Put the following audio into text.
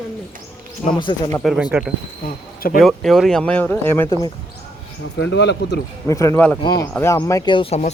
నమస్తే సార్, నా పేరు వెంకట్. ఎవరు ఈ అమ్మాయి? ఎవరు, ఏమైతే మీకు? మా ఫ్రెండ్ వాళ్ళ కూతురు. మీ ఫ్రెండ్ వాళ్ళకు. అదే అమ్మాయికి ఏదో సమస్య.